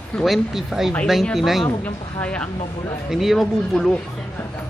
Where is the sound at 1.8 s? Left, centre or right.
Left.